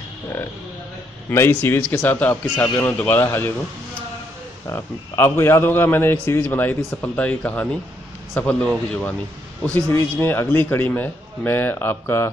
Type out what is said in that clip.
नई सीरीज़ के साथ आपके सामने मैं दोबारा हाजिर हूँ। आपको याद होगा मैंने एक सीरीज़ बनाई थी, सफलता की कहानी, सफल लोगों की जुबानी। उसी सीरीज़ में अगली कड़ी में मैं आपका